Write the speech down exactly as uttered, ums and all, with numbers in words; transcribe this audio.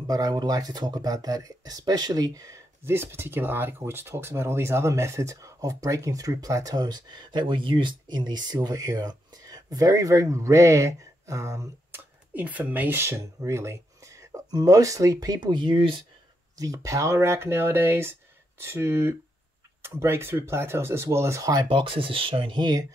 But I would like to talk about that, especially this particular article, which talks about all these other methods of breaking through plateaus that were used in the Silver Era. Very, very rare um, information, really. Mostly people use the power rack nowadays to break through plateaus, as well as high boxes as shown here.